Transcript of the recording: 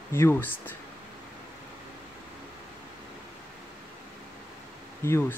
Used. Used.